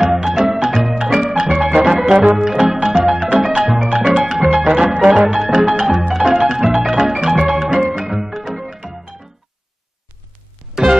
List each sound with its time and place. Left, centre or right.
0.0 s music: centre
1.8 s organ: centre
2.7 s music: centre
10.7 s music: centre